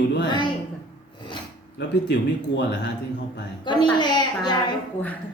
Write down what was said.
ด้วย ไม่ แล้วพี่ติ๋วไม่กลัวเหรอฮะที่เข้าไป ก็นี่แหละ ตาย าย ก็กลัว